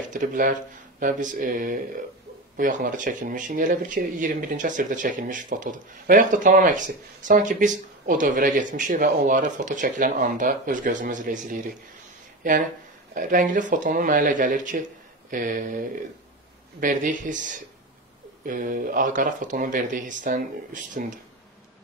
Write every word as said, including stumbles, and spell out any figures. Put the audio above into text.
Çəkdiriblər və biz e, bu yaxınlarda çəkilmiş. İndi elə bil ki, iyirmi birinci əsrdə çəkilmiş fotodur. Və yaxud da tamam əksi. Sanki biz o dövrə getmişik və onları foto çəkilən anda öz gözümüzlə izləyirik. Yəni rəngli fotonun mənə elə gəlir ki, e, verdiyi hiss e, ağ-qara fotonun verdiyi hissdən üstündür.